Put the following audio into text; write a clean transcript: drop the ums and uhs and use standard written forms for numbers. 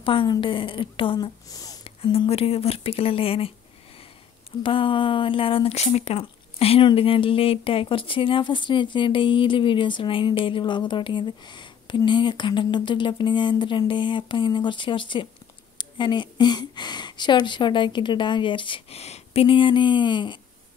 പാങ്ങണ്ട് ഇട്ടോന്ന്. അന്നെങ്കിൽ ഒരു വെറുപ്പിക്കലല്ലേ ഞാൻ. അപ്പോൾ എല്ലാവരും ഒന്ന് ക്ഷമിക്കണം. അതിനുണ്ട് ഞാൻ ലേറ്റായി കുറച്ച്. ഞാൻ ഫസ്റ്റ് വെച്ച് ഡെയിലി വീഡിയോസ് ഇടണം, അതിന് ഡെയിലി വ്ളോഗ് തുടങ്ങിയത്. പിന്നെ കണ്ടന്റൊന്നുമില്ല. പിന്നെ ഞാൻ എന്തിടണ്ടേ? അപ്പം ഇങ്ങനെ കുറച്ച് കുറച്ച് ഞാൻ ഷോർട്ട് ഷോർട്ടാക്കിയിട്ട് ഇടാൻ വിചാരിച്ച്. പിന്നെ ഞാൻ.